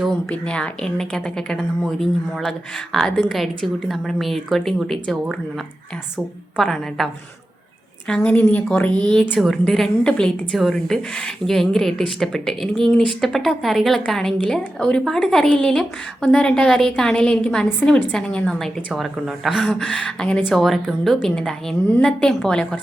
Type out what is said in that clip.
പിന്നെ ആ എണ്ണയ്ക്കകത്തൊക്കെ കിടന്ന് മൊരിഞ്ഞ് മുളക് അതും കടിച്ച് കൂട്ടി നമ്മുടെ മെഴുക്കുവരട്ടിയും കൂട്ടി ചോറുണ്ണണം. സൂപ്പറാണ് കേട്ടോ. അങ്ങനെ ഇന്ന് ഞാൻ കുറേ ചോറുണ്ട്, 2 പ്ലേറ്റ് ചോറുണ്ട്. എനിക്ക് ഭയങ്കരമായിട്ട് ഇഷ്ടപ്പെട്ട്. എനിക്കിങ്ങനെ ഇഷ്ടപ്പെട്ട കറികളൊക്കെ ആണെങ്കിൽ ഒരുപാട് കറിയില്ലെങ്കിലും ഒന്നോ രണ്ടോ കറിയൊക്കെ ആണെങ്കിലും എനിക്ക് മനസ്സിന് പിടിച്ചാണെങ്കിൽ ഞാൻ നന്നായിട്ട് ചോറൊക്കെ ഉണ്ട് കേട്ടോ. അങ്ങനെ ചോറൊക്കെ ഉണ്ട്. പിന്നെ ഇതാ എന്നത്തെയും പോലെ കുറച്ച്.